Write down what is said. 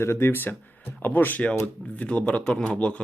Зарядився. Або ж я от від лабораторного блоку.